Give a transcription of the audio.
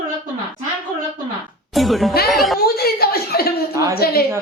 লাগতো না, স্নান করে লাগতো না। হ্যাঁ, মুতে দিতে হবে তোমার ছেলে।